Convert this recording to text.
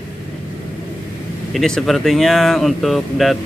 Ini sepertinya untuk